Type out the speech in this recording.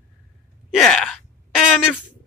Yeah. And if